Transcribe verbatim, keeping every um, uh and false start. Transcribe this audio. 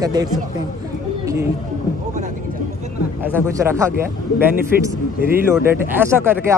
देख सकते हैं कि ऐसा कुछ रखा गया है, बेनिफिट्स रीलोडेड ऐसा करके।